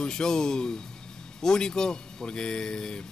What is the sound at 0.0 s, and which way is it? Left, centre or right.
Speech, centre.